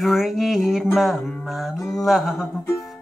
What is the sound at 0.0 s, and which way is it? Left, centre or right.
Music, centre.